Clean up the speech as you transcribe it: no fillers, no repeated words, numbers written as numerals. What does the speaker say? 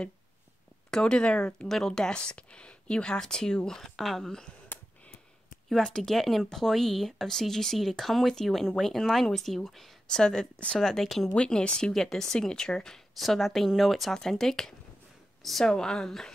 Go to their little desk. You have to get an employee of CGC to come with you and wait in line with you so that they can witness you get this signature, so that they know it's authentic. So,